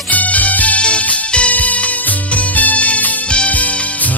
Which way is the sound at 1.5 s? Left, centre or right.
Left.